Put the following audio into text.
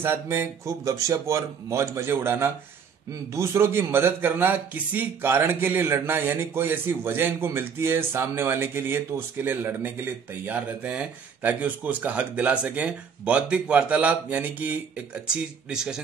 साथ में खूब गपशप और मौज मजे उड़ाना, दूसरों की मदद करना, किसी कारण के लिए लड़ना, यानी कोई ऐसी वजह इनको मिलती है सामने वाले के लिए तो उसके लिए लड़ने के लिए तैयार रहते हैं ताकि उसको उसका हक दिला सकें। बौद्धिक वार्तालाप यानी कि एक अच्छी डिस्कशन।